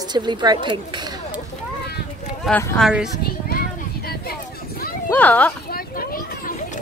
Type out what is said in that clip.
Positively bright pink. Ari's. What?